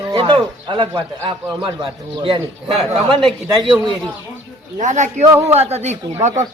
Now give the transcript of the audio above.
એ તો અલગ વાત, આ અમારી વાત બેની. હા, તમને કીધા જેવું એ રહ્યું. ના ના, કયો હું વાત હતી? કુબા કોક.